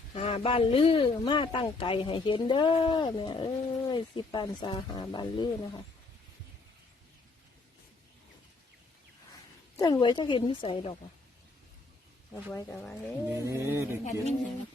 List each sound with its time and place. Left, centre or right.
0.1 s a man's voice: left
9.7 s a man's voice: centre
12.3 s speech: centre
13.3 s a sound: centre
14.0 s a man's voice: left